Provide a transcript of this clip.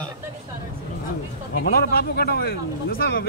भमणो रो पापो काटो, नशा।